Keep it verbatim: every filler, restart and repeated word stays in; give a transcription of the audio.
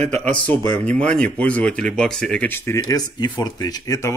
Это особое внимание пользователей Baxi Eco четыре эс и Fortech. Это